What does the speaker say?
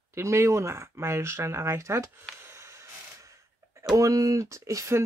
Den Millionen-Meilenstein erreicht hat. Und ich finde